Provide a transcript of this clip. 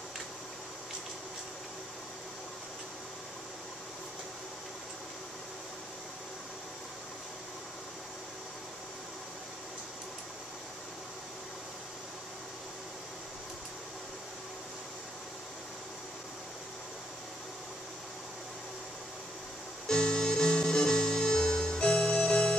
(no speech)